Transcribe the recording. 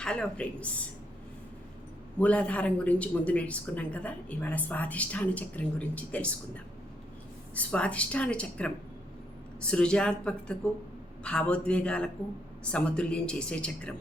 Hello friends, మూలాధారం గురించి ముందు నేర్చుకున్నాం కదా, ఇవాళ స్వాధిష్టాన చక్రం గురించి తెలుసుకుందాం. స్వాధిష్టాన చక్రం సృజనాత్మకతకు, భావోద్వేగాలకు సమతుల్యం చేసే చక్రం.